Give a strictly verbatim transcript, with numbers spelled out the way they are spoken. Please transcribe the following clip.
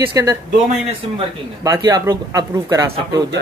इसके अंदर दो महीने सिम वर्किंग है, बाकी आप लोग अप्रूव करा सकते हो।